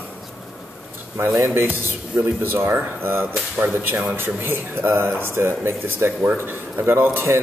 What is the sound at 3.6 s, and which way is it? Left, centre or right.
Speech, right.